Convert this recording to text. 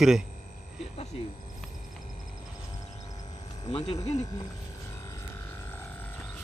Kire. Di atas sih. Mancing lagi nih.